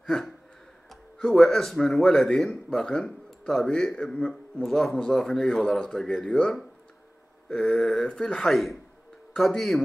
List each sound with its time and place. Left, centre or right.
0.0 s a man's voice: centre